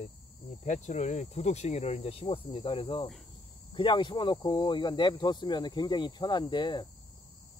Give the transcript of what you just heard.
이 배추를 두둑싱이를 이제 심었습니다. 그래서 그냥 심어놓고 이건 내비뒀으면 굉장히 편한데.